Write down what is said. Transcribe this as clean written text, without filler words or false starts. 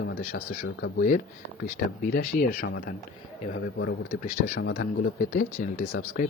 তোমাদের স্বাস্থ্য সুরক্ষা বইয়ের পৃষ্ঠা 82 এর সমাধান। এভাবে পরবর্তী পৃষ্ঠার সমাধানগুলো পেতে চ্যানেলটি সাবস্ক্রাইব।